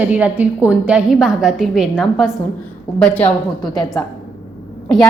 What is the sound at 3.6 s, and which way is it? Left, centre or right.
Speech, centre.